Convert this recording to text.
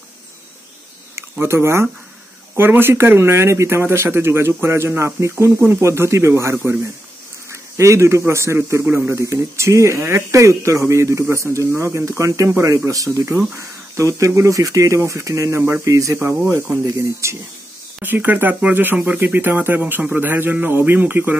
অথবা কর্মশিক্ষার উন্নয়নে পিতামাতার সাথে যোগাযোগ করার জন্য আপনি কোন কোন পদ্ধতি ব্যবহার করবেন? এই দুটো প্রশ্নের উত্তরগুলো আমরা দেখে নিচ্ছি। একটাই উত্তর হবে এই দুটো প্রশ্নের জন্য, কিন্তু কন্টেম্পোরারি প্রশ্ন দুটো। তো উত্তরগুলো 58 এবং 59 নাম্বার পেজে পাবো, এখন দেখে নিচ্ছি। শিক্ষার তাৎপর্য সম্পর্কে পিতামাতা এবং সম্প্রদায়ের জন্য অভিমুখীকরণ।